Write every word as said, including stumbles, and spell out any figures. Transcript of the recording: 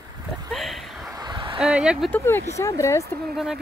E, jakby tu był jakiś adres, to bym go nagrała.